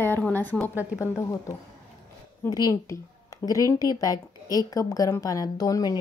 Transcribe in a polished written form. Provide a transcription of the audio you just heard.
तयार होण्यास प्रतिबंध होतो. Green tea. Green tea bag 1 cup गरम पाण्यात 2 मिनिटे.